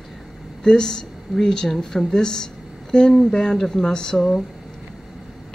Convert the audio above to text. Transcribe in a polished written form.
This region, from this thin band of muscle.